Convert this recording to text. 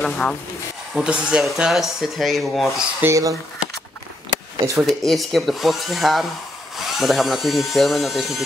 Gaan. Ondertussen zijn we thuis, zit hij hier gewoon te spelen. Hij is voor de eerste keer op de pot gegaan. Maar dat gaan we natuurlijk niet filmen, dat is natuurlijk.